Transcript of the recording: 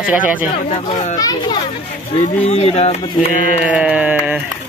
Kasih. Dapat. Jadi dapat. Iya.